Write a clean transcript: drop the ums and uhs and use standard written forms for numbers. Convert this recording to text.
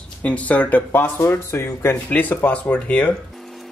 Insert a password, so you can place a password here.